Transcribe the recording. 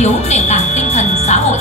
Thiếu nền tảng tinh thần xã hội.